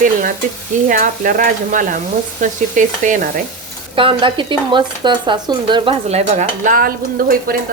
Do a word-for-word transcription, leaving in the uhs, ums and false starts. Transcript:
ना तितकी ह्या आपल्या राजमाला मस्त अशी टेस्ट येणार आहे. कांदा किती मस्त असा सुंदर भाजलाय बघा, लाल बुंद होईपर्यंत.